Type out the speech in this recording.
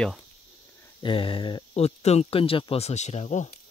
예, 어떤 끈적버섯이라고.